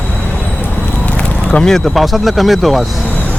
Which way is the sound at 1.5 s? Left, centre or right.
Centre.